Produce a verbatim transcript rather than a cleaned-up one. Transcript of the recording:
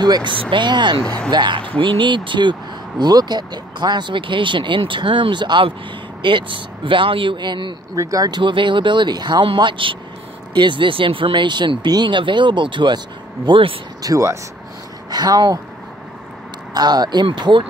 To expand that. We need to look at classification in terms of its value in regard to availability. How much is this information being available to us worth to us? How uh, important